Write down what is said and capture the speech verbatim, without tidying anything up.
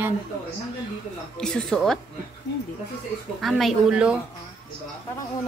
Yan. Isusuot? Hindi. Ah, may ulo. Parang una.